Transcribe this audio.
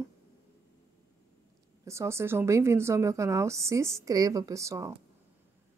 Pessoal, sejam bem-vindos ao meu canal. Se inscreva, pessoal.